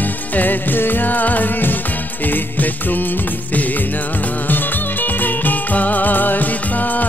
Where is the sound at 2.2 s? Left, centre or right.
Left.